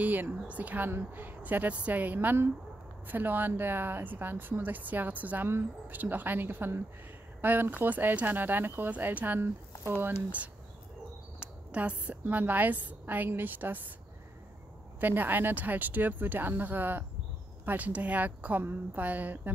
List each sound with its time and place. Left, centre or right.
0.0 s a woman's voice: right
2.1 s speech: right
11.3 s a woman's voice: right
15.0 s a woman's voice: right